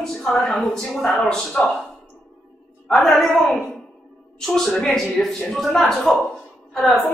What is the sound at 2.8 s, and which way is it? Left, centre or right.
A woman's voice, centre.